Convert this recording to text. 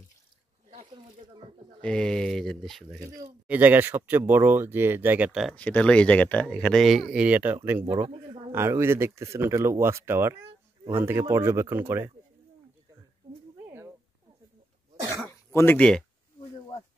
এই যে দৃশ্য দেখেন, এই জায়গার সবচেয়ে বড় যে জায়গাটা সেটা হলো এই জায়গাটা। এখানে এই এরিয়াটা অনেক বড়। আর ওই যে দেখতেছেন ওটা হলো ওয়াচ টাওয়ার, ওখান থেকে পর্যবেক্ষণ করে। কোন দিক দিয়ে?